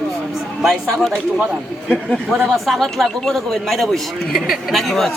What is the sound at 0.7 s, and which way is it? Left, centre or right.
Speech, centre.